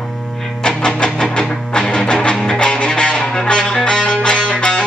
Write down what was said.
(no speech)